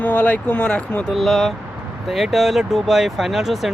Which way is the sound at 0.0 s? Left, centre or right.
Left.